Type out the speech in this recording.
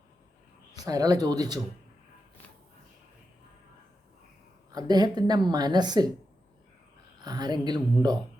സരള ചോദിച്ചു, അദ്ദേഹത്തിന്റെ മനസ്സിൽ ആരെങ്കിലും ഉണ്ടോ?